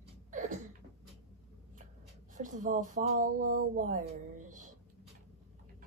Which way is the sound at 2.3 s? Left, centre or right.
Right.